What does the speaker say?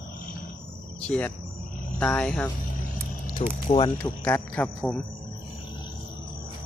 เขียด ตายครับ ถูกกวนถูกกัดครับผม